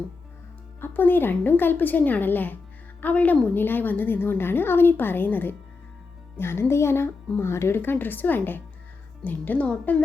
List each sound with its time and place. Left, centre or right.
0.8 s a woman's voice: left
7.8 s a woman's voice: left